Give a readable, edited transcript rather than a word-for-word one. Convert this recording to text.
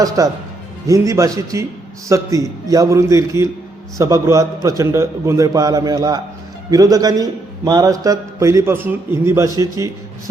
महाराष्ट्रात हिंदी भाषेची सक्ती यावरून देखील सभागृहात प्रचंड गोंधळ पाहायला मिळाला. विरोधकांनी महाराष्ट्रात पहिलीपासून हिंदी भाषेची.